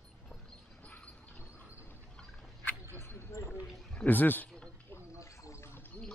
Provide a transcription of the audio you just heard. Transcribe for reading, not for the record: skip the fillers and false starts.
Is this?